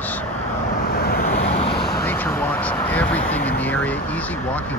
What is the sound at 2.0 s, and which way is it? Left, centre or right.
Speech, centre.